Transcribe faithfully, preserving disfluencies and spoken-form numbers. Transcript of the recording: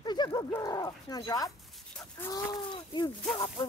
You're a good girl. You wanna drop? You drop.